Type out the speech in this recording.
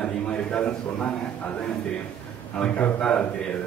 அதிகமாக இருக்காதுன்னு சொன்னாங்க. அதுதான் எனக்கு தெரியும். ஆனால் கரெக்டாக அது தெரியாது.